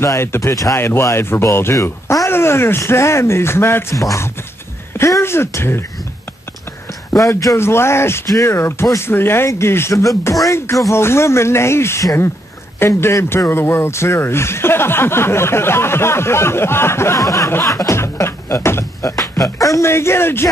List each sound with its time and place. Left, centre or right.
0.0 s speech: left
4.9 s speech: left
7.2 s speech: left